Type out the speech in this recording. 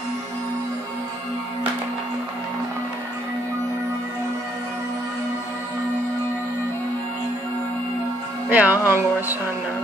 Milyen hangos, Hanna.